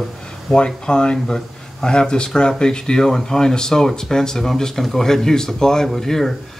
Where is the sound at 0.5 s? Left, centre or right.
Left.